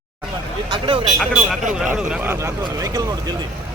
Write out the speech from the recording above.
ಆ ಕಡೆ ಹೋಗ್ರಿ, ಆ ಕಡೆ ಹೋಗ್ರಿ, ಆ ಕಡೆ ಹೋಗ್ರಿ, ಆ ಕಡೆ ಹೋಗ್ರಿ, ಆ ಕಡೆ ಹೋಗ್ರಿ. ವೆಹಿಕಲ್ ನೋಡಿ ಜಲ್ದಿ.